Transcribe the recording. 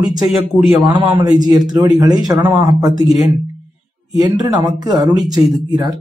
செய்யக்கூடிய வானமாமலை ஜீயர் திருவடிகளை சரணமாக பத்துகிறேன் என்று நமக்கு அருளி செய்துகிறார்.